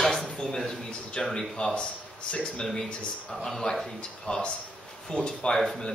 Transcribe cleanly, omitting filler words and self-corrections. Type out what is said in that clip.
Less than 4 millimeters generally pass, 6 millimeters are unlikely to pass, 4 to 5 millimeters.